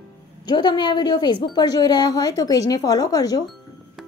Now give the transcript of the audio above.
જો તમે આ વિડીયો ફેસબુક પર જોઈ રહ્યા હોય તો પેજને ફોલો કરજો.